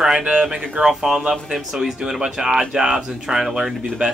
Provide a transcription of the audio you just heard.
Trying to make a girl fall in love with him, so he's doing a bunch of odd jobs and trying to learn to be the best.